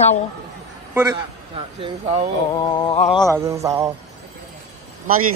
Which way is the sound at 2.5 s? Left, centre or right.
Centre.